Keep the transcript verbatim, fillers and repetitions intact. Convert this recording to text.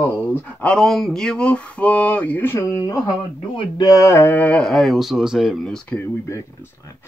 I don't give a fuck. You should know how I do it that. Hey, what's up, what's happening? This kid, we back in this thing.